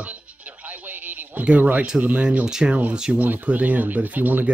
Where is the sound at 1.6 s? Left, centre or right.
Right.